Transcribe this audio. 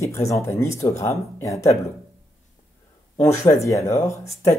Qui présente un histogramme et un tableau. On choisit alors